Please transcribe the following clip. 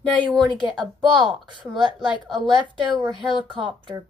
Now you want to get a box from like a leftover helicopter.